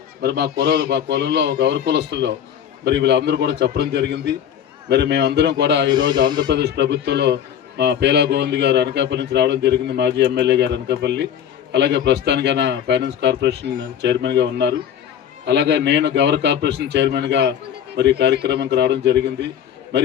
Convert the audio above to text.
మరి మా కులంలో గౌర కులస్తుల్లో మరి వీళ్ళందరూ కూడా చెప్పడం జరిగింది. మరి మేమందరం కూడా ఈరోజు ఆంధ్రప్రదేశ్ ప్రభుత్వంలో మా పీలా గోవింద్ గారు అనకాపల్లి నుంచి రావడం జరిగింది, మాజీ ఎమ్మెల్యే గారు అనకాపల్లి. అలాగే ప్రస్తుతానికైనా ఫైనాన్స్ కార్పొరేషన్ చైర్మన్గా ఉన్నారు. అలాగే నేను గవర కార్పొరేషన్ చైర్మన్గా మరి కార్యక్రమంకి రావడం జరిగింది. మరి.